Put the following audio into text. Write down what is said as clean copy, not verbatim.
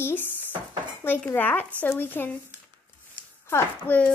Piece like that, so we can hot glue.